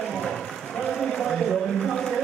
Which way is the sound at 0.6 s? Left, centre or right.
Left.